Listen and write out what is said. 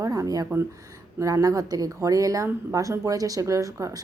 আমি এখন রান্নাঘর থেকে ঘরে এলাম, বাসন পড়েছে সেগুলো।